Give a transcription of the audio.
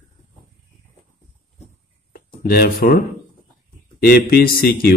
Therefore APCQ